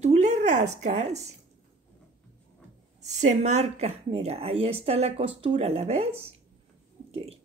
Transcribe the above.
Tú le rascas, se marca. Mira, ahí está la costura, ¿la ves? Okay.